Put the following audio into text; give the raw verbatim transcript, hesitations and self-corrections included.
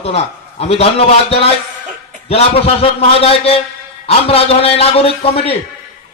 না। আমি ধন্যবাদ জানাই জেলা প্রশাসক মহোদয়কে। আমরা যখন এই নাগরিক কমিটি।